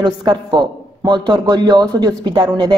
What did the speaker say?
Lo Scarfò, molto orgoglioso di ospitare un evento.